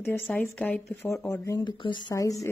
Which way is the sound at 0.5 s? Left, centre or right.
Left.